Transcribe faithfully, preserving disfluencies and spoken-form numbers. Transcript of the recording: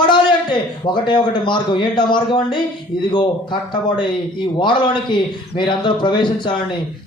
అంటే ఒకటే ఒకటి మార్గం. ఏంటా మార్గం అండి? ఇదిగో కట్టబడే ఈ ఓడలోనికి మీరందరూ ప్రవేశించాలని.